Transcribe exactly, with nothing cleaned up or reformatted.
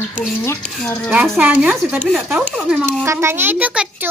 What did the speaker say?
Punya. Rasanya sih, tapi nggak tahu kalau memang orang. Katanya itu kecu.